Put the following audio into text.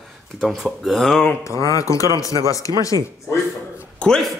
Aqui tá um fogão, pá. Como que é o nome desse negócio aqui, Marcinho? Coifa. Coifa?